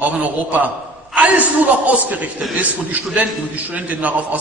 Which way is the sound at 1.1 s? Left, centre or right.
Right.